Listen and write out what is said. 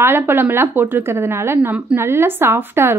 வாழைப்பழமெல்லாம் போட்டிருக்கிறதுனால நல்லா சாஃப்டாக.